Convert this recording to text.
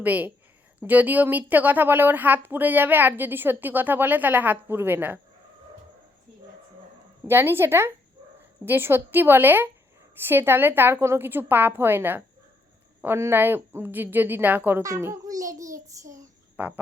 যদি ও মিথ্যে কথা বলে ওর হাত পুড়ে যাবে, আর যদি সত্যি কথা বলে তাহলে হাত পুড়বে না। জানিস এটা? যে সত্যি বলে সে তাহলে তার কোনো কিছু পাপ হয় না, অন্যায় যদি না করো তুমি। খুলে দিয়েছে। পাপা।